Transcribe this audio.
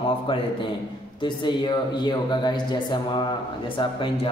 Of कर देते हैं। तो इससे ये होगा गाइस, जैसा आप कहीं जा।